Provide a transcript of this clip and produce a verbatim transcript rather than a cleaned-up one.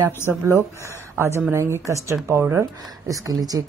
आप सब लोग। आज हम बनाएंगे कस्टर्ड पाउडर। इसके लिए।